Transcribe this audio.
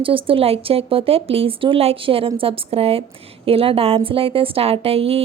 చూస్తూ లైక్ చేయకపోతే please do like, share and subscribe. ఇలా డాన్సులు అయితే స్టార్ట్ అయ్యి.